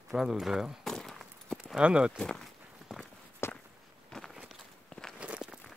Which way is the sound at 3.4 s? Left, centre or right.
Left.